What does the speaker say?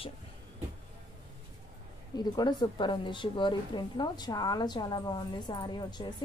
ఇది కూడా సూపర్ ఉంది, షిబోరి ప్రింట్లో చాలా చాలా బాగుంది శారీ వచ్చేసి.